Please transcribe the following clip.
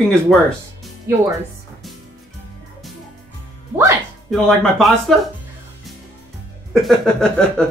Is worse. Yours. What? You don't like my pasta?